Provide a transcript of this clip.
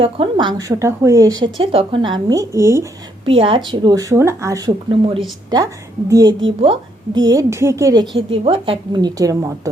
যখন মাংসটা হয়ে এসেছে তখন আমি এই পেঁয়াজ, রসুন আর শুকনো মরিচটা দিয়ে দিব, দিয়ে ঢেকে রেখে দিব 1 মিনিটের মতো।